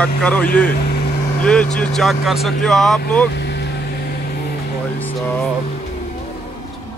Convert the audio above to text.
Check करो, ये चीज चेक कर सकते हो आप लोग। ओ भाई साहब।